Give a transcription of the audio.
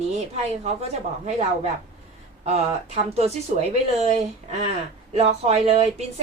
นี้ไพ่เขาก็จะบอกให้เราแบบ ทำตัวสวยๆไว้เลย รอคอยเลย Princess.